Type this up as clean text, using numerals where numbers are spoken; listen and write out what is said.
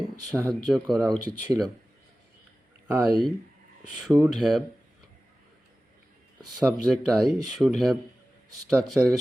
সাহায্য করা উচিত ছিল। I should have, subject I, should have স্ট্রাকচারের।